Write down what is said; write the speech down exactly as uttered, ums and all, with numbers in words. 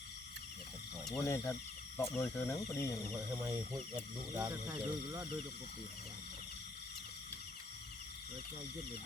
โอ้เนี่ยถ้าเตาะโดยเธอนังพอดีอย่าง ทำไมห้วยเอ็ดลุดาน ใช่โดยก็โดยตรงปกติ เราใจเย็นเลย.